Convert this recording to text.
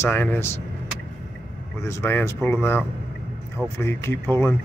Saying is, with his vans pulling out, hopefully he'd keep pulling.